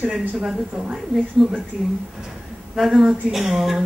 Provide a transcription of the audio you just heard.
שלהם בשבת בצהריים ויש מבטים. ואז אמרתי, לא.